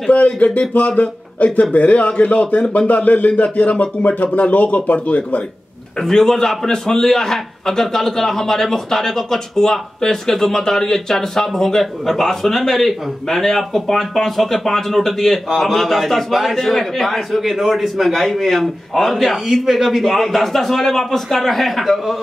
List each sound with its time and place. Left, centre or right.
0.1 s speech: left
6.0 s a man's voice: centre
17.4 s a man's voice: centre